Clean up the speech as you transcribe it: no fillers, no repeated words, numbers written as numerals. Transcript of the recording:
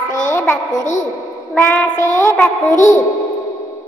से बकरी, बा से बकरी।